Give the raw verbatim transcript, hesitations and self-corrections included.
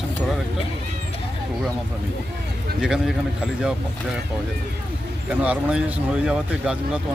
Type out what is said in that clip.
করার একটা প্রোগ্রাম আমরা নিব, যেখানে যেখানে খালি যাওয়া জায়গা পাওয়া যাবে। কেন, আরবানাইজেশন হয়ে যাওয়াতে গাছগুলো তো।